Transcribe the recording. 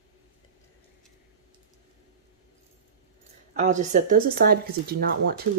I'll just set those aside because I do not want to